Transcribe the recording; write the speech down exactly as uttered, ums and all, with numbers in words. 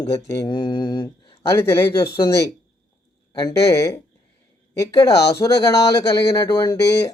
గతిన్ అని తెలియజేస్తుంది. అంటే ఇక్కడ అసురగణాలు కలిగినటువంటి.